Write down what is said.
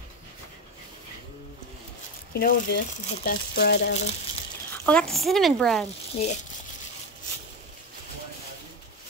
You know this is the best bread ever. Oh, that's cinnamon bread. Yeah.